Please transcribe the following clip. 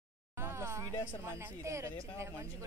దాంట్లో ఫీడ్ వేస్తారు మంచి. అదే పని ఒక మనిషిని.